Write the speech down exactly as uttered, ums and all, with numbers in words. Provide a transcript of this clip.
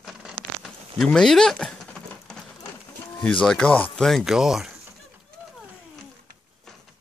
You made it? He's like, oh, thank God.